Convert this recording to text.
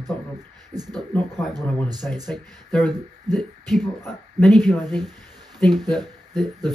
It's not quite what I want to say. It's like there are the people, many people I think that the